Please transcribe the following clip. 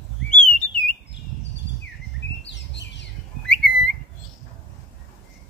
(no speech)